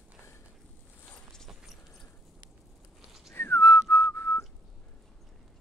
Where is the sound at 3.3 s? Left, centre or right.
Left.